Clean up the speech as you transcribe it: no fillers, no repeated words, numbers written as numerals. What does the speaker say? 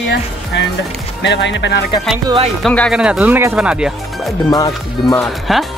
है एंड मेरे भाई ने पहना रखा है। Thank you भाई। तुम क्या करना चाहते हो, तुमने कैसे बना दिया? दिमाग, दिमाग। हाँ?